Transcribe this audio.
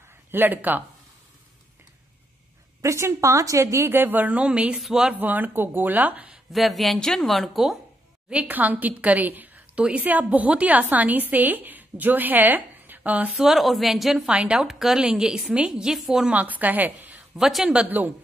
लड़का। प्रश्न 5 है, दिए गए वर्णों में स्वर वर्ण को गोला व व्यंजन वर्ण को रेखांकित करें। तो इसे आप बहुत ही आसानी से जो है स्वर और व्यंजन फाइंड आउट कर लेंगे। इसमें ये 4 मार्क्स का है। वचन बदलो।